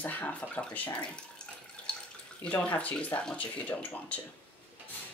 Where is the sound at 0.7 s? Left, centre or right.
Left.